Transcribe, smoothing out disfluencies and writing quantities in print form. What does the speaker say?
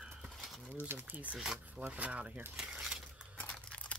I'm losing pieces are flipping out of here.